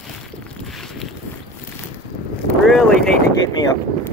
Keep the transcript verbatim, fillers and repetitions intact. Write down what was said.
Really need to get me a